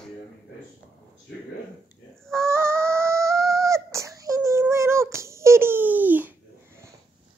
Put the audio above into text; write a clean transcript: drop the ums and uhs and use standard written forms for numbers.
Oh, tiny little kitty.